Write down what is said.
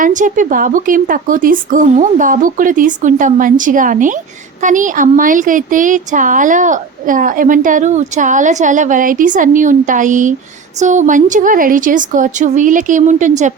అని చెప్పి బాబుకి ఏం తక్కువ తీసుకోము, బాబుకి కూడా తీసుకుంటాం మంచిగానే. కానీ అమ్మాయిలకైతే చాలా ఏమంటారు, చాలా చాలా వెరైటీస్ అన్నీ ఉంటాయి. సో మంచిగా రెడీ చేసుకోవచ్చు. వీళ్ళకి ఏముంటుంది?